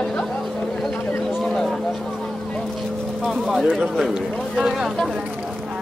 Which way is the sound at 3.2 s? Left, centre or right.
Centre.